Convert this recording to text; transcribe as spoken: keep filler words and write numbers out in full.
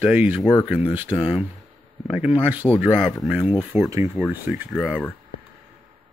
Stays working this time. Make a nice little driver, man. A little fourteen forty-six driver.